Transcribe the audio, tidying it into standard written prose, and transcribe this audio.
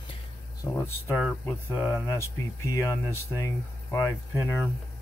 So let's start with an SPP on this thing, 5-pinner.